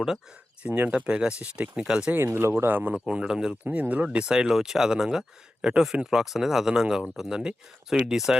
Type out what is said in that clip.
కూడా Syngenta Pegasus టెక్నికల్సే ఇందులో కూడా మనకు ఉండడం జరుగుతుంది. ఇందులో డిసైడ్లో వచ్చి అదనంగా ఎటోఫిన్ ప్రాక్స్ అనేది అదనంగా ఉంటుందండి. సో ఈ డిసైడ్.